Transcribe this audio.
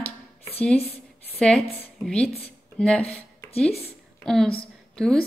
6, 7, 8, 9, 10, 11, 12.